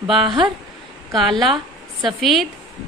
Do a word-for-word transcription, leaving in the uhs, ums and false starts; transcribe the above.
बाहर काला, सफेद।